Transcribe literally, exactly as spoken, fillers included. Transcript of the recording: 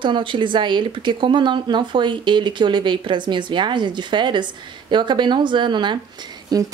A utilizar ele, porque como não, não foi ele que eu levei para as minhas viagens de férias, eu acabei não usando, né? Então,